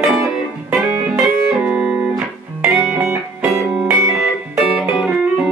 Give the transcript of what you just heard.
(no speech)